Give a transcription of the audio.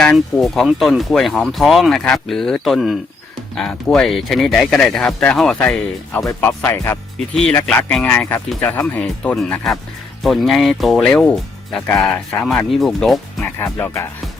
การปลูกของต้นกล้วยหอมทองนะครับ หรือต้น กล้วยชนิดใดก็ได้นะครับ แต่เขาใส่เอาไปปรับใส่ครับ วิธีหลักๆง่ายๆครับ ที่จะทำให้ต้นนะครับต้นใหญ่โตเร็วแล้วก็สามารถมีลูกดกนะครับแล้วก็